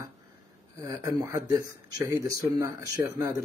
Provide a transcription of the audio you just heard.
المحدث شهيد السنة الشيخ نادر.